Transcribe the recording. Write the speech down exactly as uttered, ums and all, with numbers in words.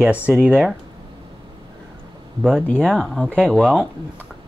Guest City there. But yeah, okay, well,